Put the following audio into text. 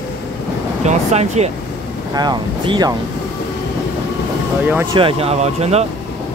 从三线开往基隆，用车来先阿宝圈的。